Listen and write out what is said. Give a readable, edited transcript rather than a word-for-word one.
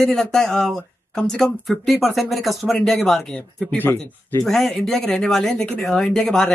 नहीं लगता है, कम से कम 50% मेरे कस्टमर इंडिया के बाहर के हैं। 50% जो है इंडिया के रहने वाले हैं, लेकिन इंडिया के बाहर।